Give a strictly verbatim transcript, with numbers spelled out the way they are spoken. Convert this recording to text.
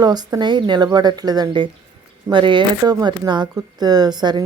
వస్తున్నాయి, నిలబడట్లేదండి. మరి ఏటో మరి నాకు సరి.